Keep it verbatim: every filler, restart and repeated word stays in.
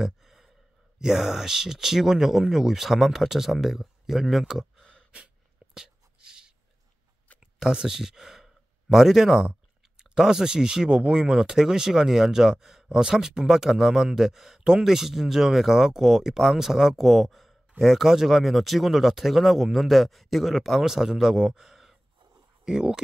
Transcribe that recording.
야, 씨, 직원용 음료 구입 사만 팔천삼백 원. 열 명 거. 다섯 시 말이 되나? 다섯 시 이십오 분이면 퇴근 시간이 앉아 어, 삼십 분밖에 안 남았는데 동대신점에 가갖고 이 빵 사갖고 예, 가져가면은 직원들 다 퇴근하고 없는데 이거를 빵을 사준다고. 이 웃기.